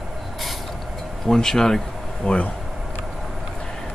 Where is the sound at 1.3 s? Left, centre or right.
Centre.